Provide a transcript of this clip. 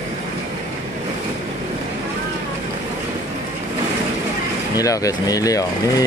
Milih guys, milih.